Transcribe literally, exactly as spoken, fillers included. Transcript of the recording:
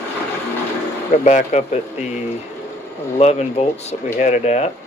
Got back up at the eleven volts that we had it at.